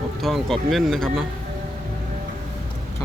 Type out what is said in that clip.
กรอบทองกรอบเงินนะครับเนาะ